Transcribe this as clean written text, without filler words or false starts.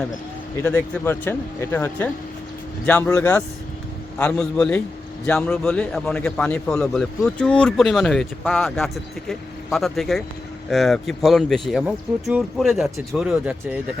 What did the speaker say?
নেবেন। এটা দেখতে পাচ্ছেন, এটা হচ্ছে জামরুল গাছ, আরমুজ বলি, জামরুল বলি, এবং অনেকে পানি ফলও বলে। প্রচুর পরিমাণে হয়েছে, গাছের থেকে পাতা থেকে কি ফলন বেশি এবং প্রচুর পড়ে যাচ্ছে, ঝরেও যাচ্ছে। এই দেখেন।